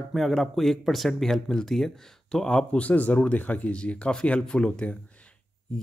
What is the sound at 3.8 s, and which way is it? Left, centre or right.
Speech, left.